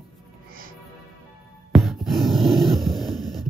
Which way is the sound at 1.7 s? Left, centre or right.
Centre.